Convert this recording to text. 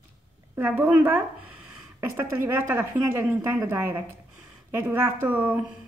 La bomba è stata rivelata alla fine del Nintendo Direct. È durato.